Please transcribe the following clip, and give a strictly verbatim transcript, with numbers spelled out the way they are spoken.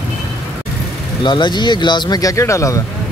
लाला जी ये गिलास में क्या क्या डाला हुआ है?